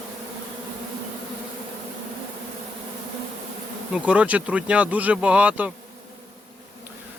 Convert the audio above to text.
Ну, коротше, трутня дуже багато.